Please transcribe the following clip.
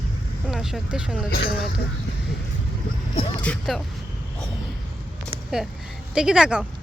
না, সত্যি সুন্দর ছিল মেয়েটা। তো হ্যাঁ, দেখি তাকাও।